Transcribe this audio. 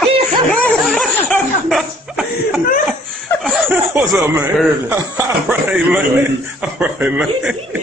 What's up, man? All right, man. All right, man.